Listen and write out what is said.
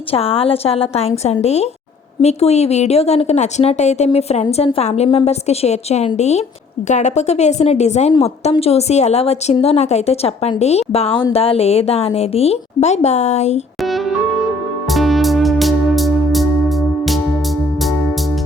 చాలా చాలా thanks అండి. మీకు ఈ వీడియో కనుక నచ్చినట్టయితే మీ friends and family మెంబర్స్కి షేర్ చేయండి. గడపకు వేసిన డిజైన్ మొత్తం చూసి ఎలా వచ్చిందో నాకైతే చెప్పండి, బాగుందా లేదా అనేది. Bye bye.